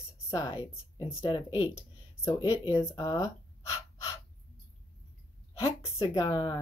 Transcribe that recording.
sides instead of 8. So it is a hexagon.